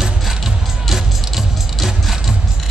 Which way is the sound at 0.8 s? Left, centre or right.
Centre.